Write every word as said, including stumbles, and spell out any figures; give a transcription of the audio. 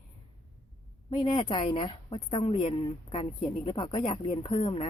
ไม่แน่ใจนะ ว่าจะต้องเรียนการเขียนอีกหรือเปล่าก็อยากเรียนเพิ่มนะ